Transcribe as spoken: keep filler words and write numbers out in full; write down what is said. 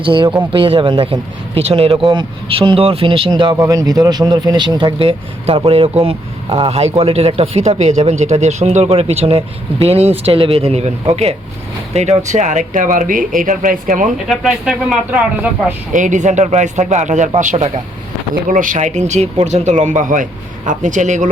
যে এরকম পেয়ে যাবেন, দেখেন পিছনে এরকম সুন্দর ফিনিশিং দেওয়া পাবেন, ভিতরেও সুন্দর ফিনিশিং থাকবে। তারপরে এরকম হাই কোয়ালিটির একটা ফিতা পেয়ে যাবেন, যেটা দিয়ে সুন্দর করে পিছনে বেনি স্টাইলে বেঁধে নেবেন। ওকে, তো এটা হচ্ছে আরেকটা বারবি। এটার প্রাইস কেমন? এটা প্রাইস থাকবে মাত্র আট হাজার পাঁচশো। এই ডিজাইনটার প্রাইস থাকবে আট হাজার পাঁচশো টাকা। এগুলো ষাট ইঞ্চি পর্যন্ত লম্বা হয়। আপনি চাইলে এগুলো।